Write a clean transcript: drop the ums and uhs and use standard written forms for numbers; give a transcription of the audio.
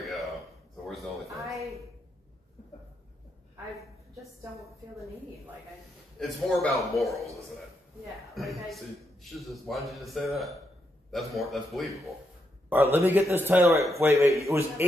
Go. So where's the OnlyFans? I just don't feel the need. Like I. It's more about morals, isn't it? Yeah. Like I. So you should just, why didn't you just say that? That's believable. All right, let me get this title right. Wait, wait. It was